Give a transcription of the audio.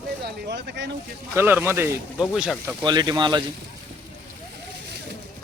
Colour मध्ये बघू शकता क्वालिटी मालाची.